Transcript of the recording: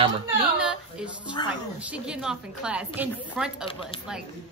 Nina is trifling. She getting off in class in front of us. Like,